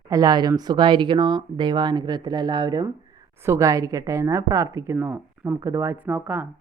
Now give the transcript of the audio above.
എല്ലാവരും സുഖമായിരിക്കണോ? ദൈവാനുഗ്രഹത്തിൽ എല്ലാവരും സുഖമായിരിക്കട്ടെ എന്ന് പ്രാർത്ഥിക്കുന്നു. നമുക്കിത് വായിച്ച് നോക്കാം.